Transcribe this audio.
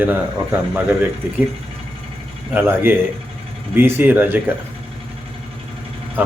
ఒక మగ వ్యక్తికి, అలాగే బీసీ రజక.